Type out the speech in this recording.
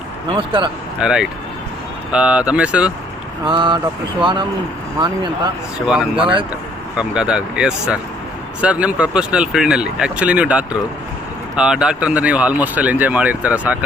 ನಮಸ್ಕಾರ. ರೈಟ್, ತಮ್ಮ ಹೆಸರು? ಡಾಕ್ಟರ್ ಶಿವಾನಂದ್ ಮಾನ್ವಿ ಅಂತ. ಶಿವಾನಂದ್ ಮಾನೆ ಅಂತ, from Gadag. Yes sir. Sir, ನಿಮ್ಮ ಪ್ರೊಫೆಷ್ನಲ್ ಫೀಲ್ಡ್ನಲ್ಲಿ ಆ್ಯಕ್ಚುಲಿ ನೀವು ಡಾಕ್ಟ್ರು. ಡಾಕ್ಟ್ರ್ ಅಂದರೆ ನೀವು ಆಲ್ಮೋಸ್ಟ್ ಅಲ್ಲಿ ಎಂಜಾಯ್ ಮಾಡಿರ್ತಾರೆ. ಸಾಕಷ್ಟು.